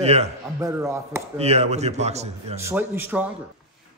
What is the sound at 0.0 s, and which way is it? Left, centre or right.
Speech, right.